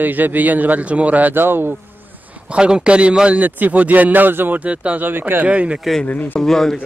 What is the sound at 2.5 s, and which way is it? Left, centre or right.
Speech, centre.